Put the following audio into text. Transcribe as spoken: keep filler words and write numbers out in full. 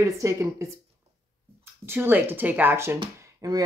It's taken, it's too late to take action. In